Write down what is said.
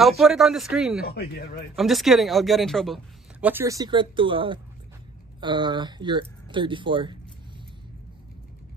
I'll put it on the screen. Oh yeah, right. I'm just kidding. I'll get in trouble. What's your secret to your 34?